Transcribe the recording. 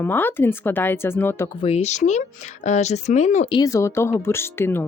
Аромат, він складається з ноток вишні, жасмину і золотого бурштину.